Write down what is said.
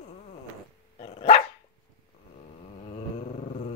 (no speech)